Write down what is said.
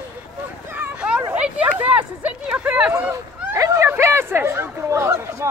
All right, into your faces, into your faces, into your faces. Into the water, come on.